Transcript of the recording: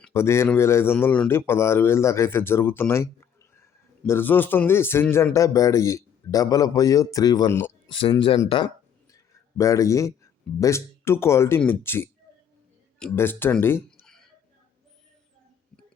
15,500 నుండి 16,000 దాకా అయితే జరుగుతున్నాయి. మీరు చూస్తుంది Syngenta Byadgi 5531 Syngenta Byadgi best quality మిర్చి, బెస్ట్ అండి.